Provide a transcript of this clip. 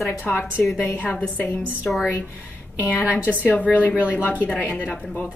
That I've talked to, they have the same story, and I just feel really, really lucky that I ended up in both.